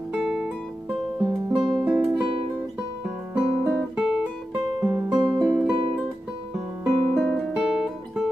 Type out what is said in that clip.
(no speech)